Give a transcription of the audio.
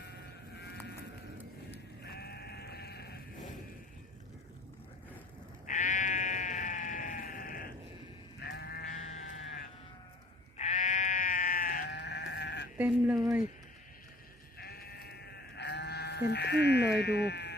เต็มเลย เต็มทุ่งเลยดู